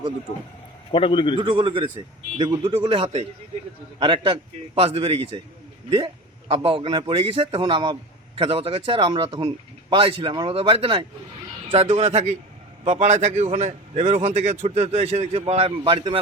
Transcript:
দুটো। কটা গুলি করেছে? দুটো গুলি করেছে, দেখুন দুটো গুলি হাতে আর একটা পাশ দিয়ে বেরিয়ে গেছে। দিয়ে আব্বা ওখানে পড়ে গেছে। তখন আমার খেঁচা বাঁচা করছে, আর আমরা তখন পাড়ায় ছিলাম, আমরা তো বাড়িতে নাই, চায়ের দোকানে থাকি বা পাড়ায় থাকি ওখানে। এবার ওখান থেকে ছুটতে ছুটতে এসে দেখছি পাড়ায় বাড়িতে।